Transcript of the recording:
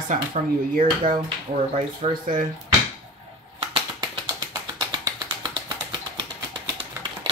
Something from you a year ago, or vice versa.